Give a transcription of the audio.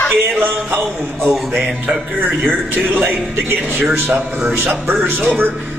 Get along home, old Dan Tucker, you're too late to get your supper. Supper's over.